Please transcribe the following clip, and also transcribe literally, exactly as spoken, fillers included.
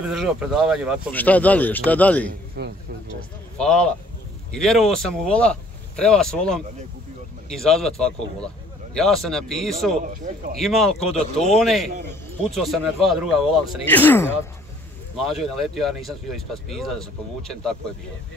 Držao predavanje ovako. Šta dalje, šta dalje? Hvala. I vjerovao sam u vola, treba s volom izazvat ovakvog vola. Ja sam napisao, imal kod Otone, pucao sam na dva druga vola, ali se nisam javio. Mlađo je naletio, ja nisam smio ispast pizda da se povučem, tako je bilo.